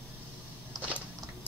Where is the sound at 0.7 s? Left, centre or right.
Right.